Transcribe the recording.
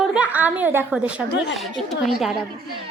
করবে, আমিও দেখো ওদের সঙ্গে একটুখানি দাঁড়াবো।